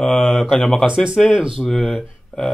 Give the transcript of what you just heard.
Kanyama Kasese.